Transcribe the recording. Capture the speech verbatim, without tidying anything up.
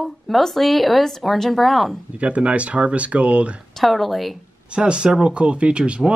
Mostly it was orange and brown. You got the nice harvest gold. Totally. This has several cool features. One,